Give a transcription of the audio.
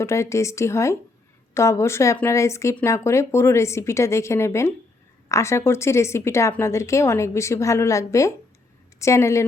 এতটাই টেস্টি হয়। তো অবশ্যই আপনারা স্কিপ না করে পুরো রেসিপিটা দেখে নেবেন। আশা করছি রেসিপিটা আপনাদেরকে অনেক বেশি ভালো লাগবে। চ্যানেলে।